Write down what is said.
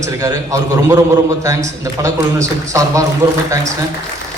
வச்சிருக்காரு. அவருக்கு ரொம்ப ரொம்ப ரொம்ப thanks. இந்த படக்குழுவினர் சார்பாக ரொம்ப ரொம்ப தேங்க்ஸ்ண்ணே.